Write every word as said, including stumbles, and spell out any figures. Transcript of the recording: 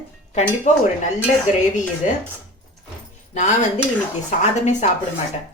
கண்டிப்பாக ஒரு நல்ல கிரேவி இது. நான் வந்து இன்னைக்கு சாதமே சாப்பிட மாட்டேன்.